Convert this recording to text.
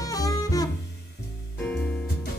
(no speech)